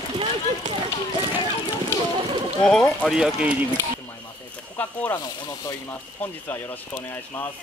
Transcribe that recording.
ここ有明入り口。コカ・コーラの小野と言います。本日はよろしくお願いします。